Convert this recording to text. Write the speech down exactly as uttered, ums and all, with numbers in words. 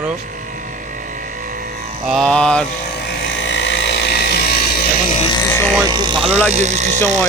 আর এখন বৃষ্টির সময় খুব ভালো লাগছে, বৃষ্টির সময়।